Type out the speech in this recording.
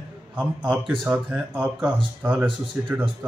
हम आपके साथ हैं, आपका अस्पताल एसोसिएटेड अस्पताल।